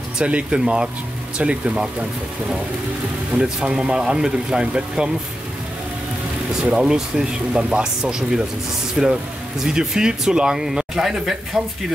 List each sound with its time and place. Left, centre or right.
0.2 s speech: right
3.3 s speech: centre
6.6 s speech: centre